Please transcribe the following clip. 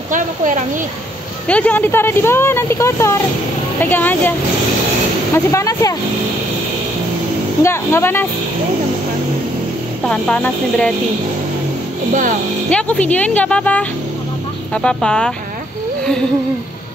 Bukan sama kue rangi. Yo, jangan ditaruh di bawah, nanti kotor. Pegang aja. Masih panas ya? Enggak panas. Tahan panas nih berarti. Bang. Ini aku videoin nggak apa-apa? Nggak apa-apa.